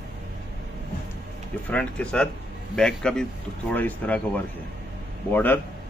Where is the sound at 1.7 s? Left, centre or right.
Centre.